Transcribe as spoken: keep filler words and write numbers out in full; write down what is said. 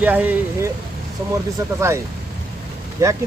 आहे हे समोर दिसतच आहे. या.